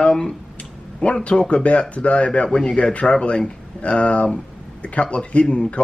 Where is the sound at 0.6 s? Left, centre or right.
Left.